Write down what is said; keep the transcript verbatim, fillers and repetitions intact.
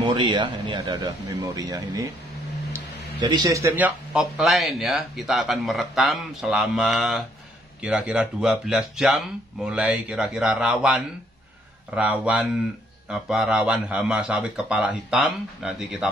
Memori ya, ini ada ada memorinya ini. Jadi sistemnya offline ya, kita akan merekam selama kira-kira dua belas jam, mulai kira-kira rawan, rawan apa rawan hama sawit kepala hitam, nanti kita